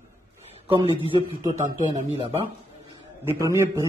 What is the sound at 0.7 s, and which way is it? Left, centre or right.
A man's voice, centre.